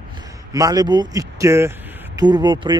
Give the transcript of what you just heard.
Malibu 2 Turbo.